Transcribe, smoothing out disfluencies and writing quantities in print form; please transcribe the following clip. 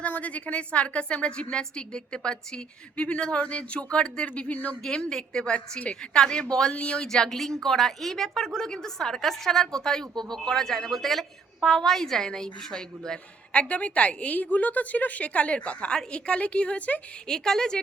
মজা যেখানে সার্কাসে আমরা জিমন্যাস্টিক দেখতে পাচ্ছি, বিভিন্ন ধরনের জোকারদের বিভিন্ন গেম দেখতে পাচ্ছি, তাদের বল নিয়ে ওই জাগলিং করা, এই ব্যাপারগুলো কিন্তু সার্কাস ছাড়া আর কোথাও উপভোগ করা যায় না, বলতে গেলে পাওয়াই যায় না এই বিষয়গুলো এখন। একদমই তাই। এইগুলো তো ছিল সেকালের কথা। আর একালে কি হয়েছে? একালে।